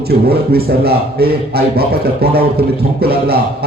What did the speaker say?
तुमची ओळख विसरला. ए आई बापाच्या तोंडावर तुम्ही थुंकू लागला.